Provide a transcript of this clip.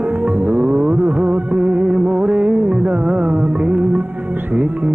দূর হতে মোরে ডাকে সে কি।